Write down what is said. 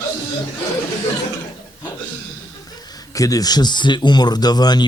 Kiedy wszyscy umordowani.